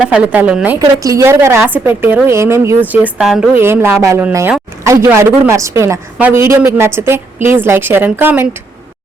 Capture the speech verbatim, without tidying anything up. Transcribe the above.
ఫలితాలు ఉన్నాయి. ఇక్కడ క్లియర్ గా రాసి పెట్టారు, ఏమేం యూజ్ చేస్తాండ్రు, ఏం లాభాలు ఉన్నాయో. అయ్యో, అడుగుడు మర్చిపోయినా. మా వీడియో మీకు నచ్చితే please like, share and comment.